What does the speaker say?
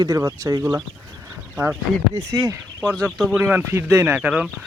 বাচ্চা এগুলা। আর ফিড দিছি, পর্যাপ্ত পরিমাণ ফিড দেই না, কারণ।